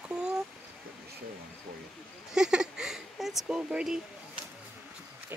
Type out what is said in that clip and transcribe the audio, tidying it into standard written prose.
Cool. Put your shirt on for you. That's cool, birdie.